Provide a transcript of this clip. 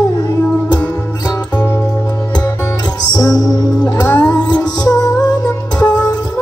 Sang-ayon ang.